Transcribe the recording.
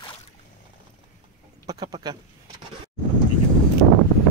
Пока-пока.